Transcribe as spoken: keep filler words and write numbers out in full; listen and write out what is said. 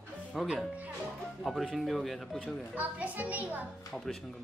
हो गया, ऑपरेशन भी हो गया, सब कुछ हो गया। ऑपरेशन नहीं हुआ। ऑपरेशन।